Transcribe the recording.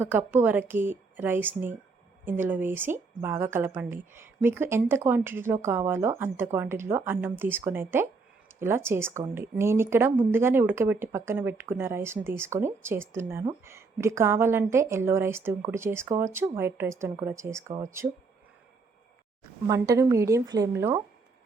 ఒక కప్పు వరకు రైస్ని ఇందులో వేసి బాగా కలపండి. మీకు ఎంత క్వాంటిటీలో కావాలో అంత క్వాంటిటీలో అన్నం తీసుకొని అయితే ఇలా చేసుకోండి. నేను ఇక్కడ ముందుగానే ఉడకబెట్టి పక్కన పెట్టుకున్న రైస్ని తీసుకొని చేస్తున్నాను. మీరు కావాలంటే ఎల్లో రైస్తో కూడా చేసుకోవచ్చు, వైట్ రైస్తో కూడా చేసుకోవచ్చు. మంటను మీడియం ఫ్లేమ్లో.